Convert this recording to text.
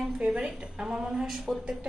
Favourite. আমার মনে হয় প্রত্যেকটা।